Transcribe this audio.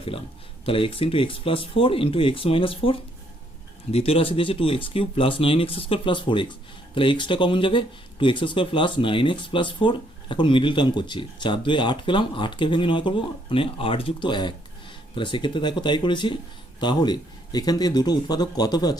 পেলাম। তাহলে x into x plus four into x minus four। দ্বিতীয় রাশি দিয়েছে two x cube plus nine x square plus four x। তাহলে extra common যাবে, two x square plus nine x plus four। এখন middle term করছি, চার দুয়ে আট পেলাম, আটকে ভেঙে নয় করবো, মানে আট যুক্ত এক। তাহলে সেক্ষেত্রে দেখো তাই করেছি। তাহলে এখান থেকে দুটো উৎপাদক কত পাচ্ছি?